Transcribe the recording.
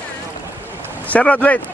Sir Rod, wait.